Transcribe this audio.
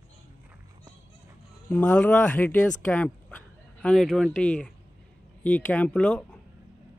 మల్రా heritage camp అనేటువంటి ఈ క్యాంపులో.